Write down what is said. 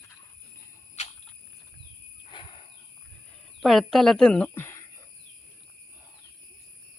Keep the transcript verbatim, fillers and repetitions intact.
പഴുത്തല തിന്നു.